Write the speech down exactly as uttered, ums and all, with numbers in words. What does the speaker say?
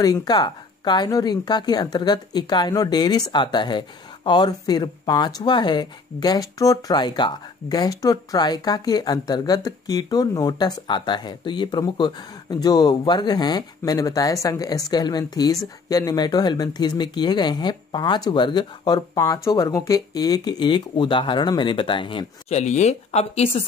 Rinca, काइनोरिंका के अंतर्गत इकाइनोडेरिस आता है। और फिर पांचवा है गैस्ट्रोट्राइका, गैस्ट्रोट्राइका के अंतर्गत कीटोनोटस आता है। तो ये प्रमुख जो वर्ग हैं मैंने बताया संघ एस्केहेलमिन्थीज या निमेटोहेलमिन्थीज में किए गए हैं पांच वर्ग, और पांचों वर्गों के एक एक उदाहरण मैंने बताए हैं। चलिए अब इस।